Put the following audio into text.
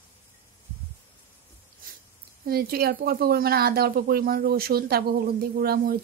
অল্প অল্প পরিমাণে আদা, অল্প পরিমাণ রসুন, তারপর হলুদ গুঁড়া, মরিচ।